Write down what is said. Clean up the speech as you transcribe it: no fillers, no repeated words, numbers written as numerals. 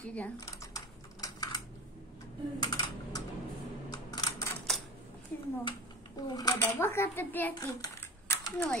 No, bájate de aquí. No.